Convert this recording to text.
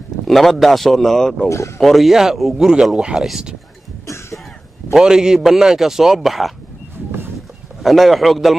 Nabaddaasoo nalala dhowro, qoryaha oo guriga lagu xaraysto, qorigii bannaanka soo baxa annaga xoog dal.